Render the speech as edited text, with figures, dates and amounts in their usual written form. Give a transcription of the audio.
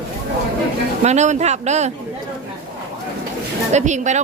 บางเด้อมันทับเด้อ ไปพิงไป